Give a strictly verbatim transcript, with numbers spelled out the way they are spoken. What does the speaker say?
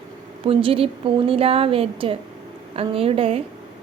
പുഞ്ചിരിപ്പൂനിലാവേറ്റ് അങ്ങയുടെ.